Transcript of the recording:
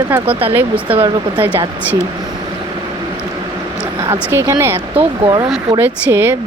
থাকো তাহলেই বুঝতে পারবে কোথায় যাচ্ছি। আজকে এখানে এত গরম পড়েছে।